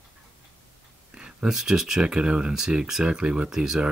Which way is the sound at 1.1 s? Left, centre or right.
Centre.